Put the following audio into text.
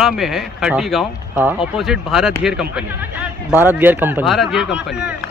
में है खड्डी गांव, opposite Bharat gear company. Bharat gear company. Bharat gear company.